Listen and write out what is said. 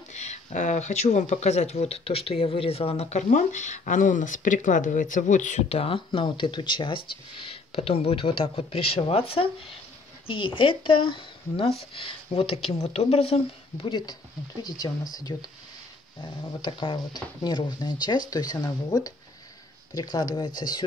Хочу вам показать вот то, что я вырезала на карман. Оно у нас прикладывается вот сюда, на вот эту часть. Потом будет вот так вот пришиваться. И это у нас вот таким вот образом будет. Вот видите, у нас идет вот такая вот неровная часть. То есть она вот прикладывается сюда.